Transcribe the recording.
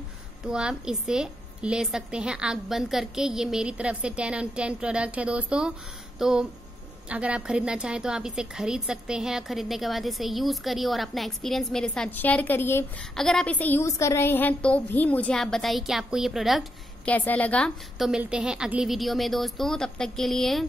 तो आप इसे ले सकते हैं आंख बंद करके। ये मेरी तरफ से 10 on 10 product है दोस्तों। तो अगर आप खरीदना चाहें तो आप इसे खरीद सकते हैं। खरीदने के बाद इसे यूज़ करिए और अपना एक्सपीरियंस मेरे साथ शेयर करिए। अगर आप इसे यूज़ कर रहे हैं तो भी मुझे आप बताइए कि आपको ये प्रोडक्ट कैसा लगा। तो मिलते हैं अगली वीडियो में दोस्तों, तब तक के लिए।